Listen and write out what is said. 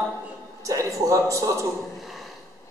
تعرفها أسرته.